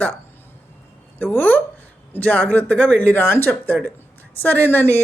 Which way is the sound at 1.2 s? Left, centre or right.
Left.